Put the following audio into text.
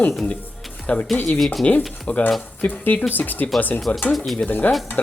ఉంటుంది. కాబట్టి ఈ వీటిని ఒక 50 to 60% వరకు ఈ విధంగా.